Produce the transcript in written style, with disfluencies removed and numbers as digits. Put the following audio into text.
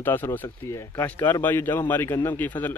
मुतासर हो सकती है। काश्तकार भाइयों, जब हमारी गंदम की फसल।